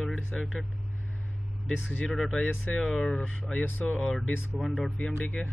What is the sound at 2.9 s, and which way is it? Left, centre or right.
Speech, centre.